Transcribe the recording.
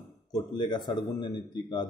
कोटले का षड्गुण्य नीति का।